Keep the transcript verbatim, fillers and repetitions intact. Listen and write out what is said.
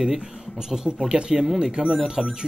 On se retrouve pour le quatrième monde et comme à notre habitude,